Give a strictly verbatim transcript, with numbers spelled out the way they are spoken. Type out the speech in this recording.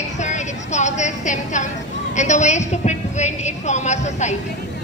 Cancer, its causes, symptoms, and the ways to prevent it from our society.